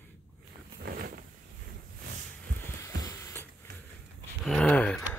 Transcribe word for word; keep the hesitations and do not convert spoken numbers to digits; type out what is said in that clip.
Alright.